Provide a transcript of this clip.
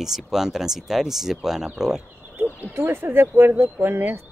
Sí puedan transitar y sí se puedan aprobar. ¿Tú estás de acuerdo con